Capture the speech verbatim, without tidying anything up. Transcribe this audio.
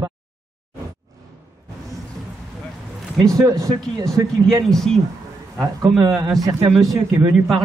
Mais ceux, ceux, qui, ceux qui viennent ici, comme un certain monsieur qui est venu parler.